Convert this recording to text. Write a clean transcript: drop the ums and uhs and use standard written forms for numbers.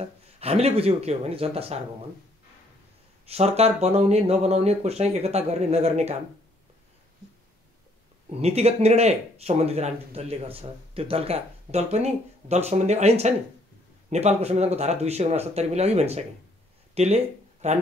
हामीले बुझेको के हो भने जनता सार्वभौमन, सरकार बनाउने नबनाउने, कोसँग एकता गर्ने नगर्ने काम नीतिगत निर्णय सम्बन्धित राजनीतिक दलले गर्छ। त्यो दलका दल पनि दल सम्बन्धी ऐन छ नि, नेपालको संविधानको धारा 269 मैले अघि भनिसकेँ, त्यसले।